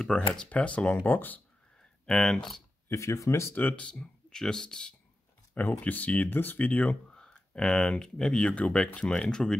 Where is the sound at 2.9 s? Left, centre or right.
Left.